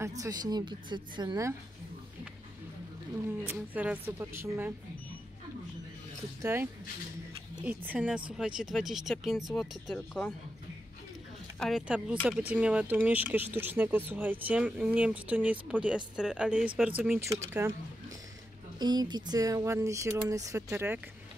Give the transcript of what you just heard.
A coś nie widzę ceny. Zaraz zobaczymy tutaj. I cena, słuchajcie, 25 zł tylko. Ale ta bluza będzie miała domieszkę sztucznego, słuchajcie. Nie wiem, czy to nie jest poliester, ale jest bardzo mięciutka. I widzę ładny zielony sweterek.